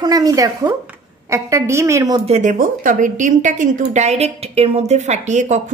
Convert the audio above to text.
এখন আমি দেখো একটা ডিম এর মধ্যে দেব, তবে ডিমটা কিন্তু ডাইরেক্ট এর মধ্যে ফাটিয়ে কখনো।